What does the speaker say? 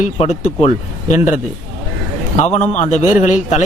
படுத்துக்கொள் என்றது. அவனும் அந்த வேர்களில் தலை.